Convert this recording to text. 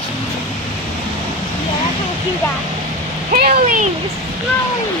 Yeah, that's how we got hailing, the snowing.